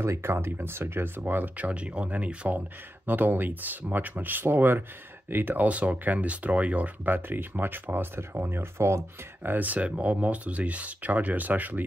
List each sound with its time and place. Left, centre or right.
0.0 s speech: right
3.1 s speech: right
7.1 s speech: right
9.7 s speech: right